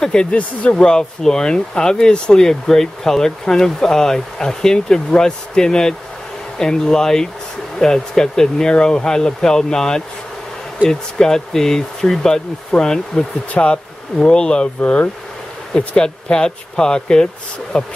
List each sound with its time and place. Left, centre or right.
0.0 s speech: centre
0.7 s speech: centre
13.5 s speech: left